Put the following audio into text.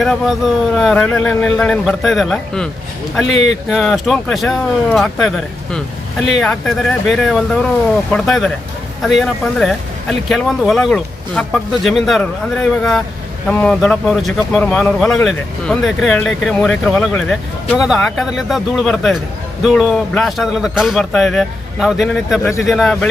Hyderabad railway line ನಿಲ್ದಾಣ ಏನು ಬರ್ತಾ ಇದೆಯಲ್ಲ, ಅಲ್ಲಿ ಸ್ಟೋನ್ ಕ್ರಷರ್ ಆಗ್ತಾ ಇದ್ದಾರೆ. ಅಲ್ಲಿ ಆಗ್ತಾ ಇದ್ದಾರೆ, ಬೇರೆ ಹೊಲದವರು ಕೊಡ್ತಾ ಇದ್ದಾರೆ. ಅದು ಏನಪ್ಪ ಅಂದರೆ, ಅಲ್ಲಿ ಕೆಲವೊಂದು ಹೊಲಗಳು ಆ ಪಕ್ಕದ ಜಮೀನ್ದಾರರು, ಅಂದರೆ ಇವಾಗ ನಮ್ಮ ದೊಡ್ಡಪ್ಪನವರು, ಚಿಕ್ಕಪ್ಪನವರು, ಮಾನವರು ಹೊಲಗಳಿದೆ. 1 ಎಕರೆ, 2 ಎಕರೆ, 3 ಎಕರೆ ಹೊಲಗಳಿದೆ. ಇವಾಗ ಅದು ಹಾಕೋದ್ರಲ್ಲಿದ್ದ ಧೂಳು ಬರ್ತಾ ಇದೆ. ಧೂಳು ಬ್ಲಾಸ್ಟ್ ಆದ್ರಿಂದ ಕಲ್ಲು ಬರ್ತಾ ಇದೆ. ನಾವು ದಿನನಿತ್ಯ ಪ್ರತಿದಿನ ಬೆಳಿಗ್ಗೆ.